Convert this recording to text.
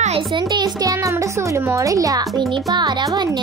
പായസം taste ചെയ്യാൻ നമ്മുടെ സുലുമോളില്ല. ഇനിയിപ്പോ ആരാ വന്നെ?